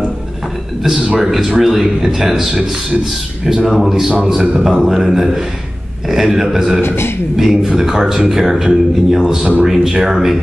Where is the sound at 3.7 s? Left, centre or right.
Centre.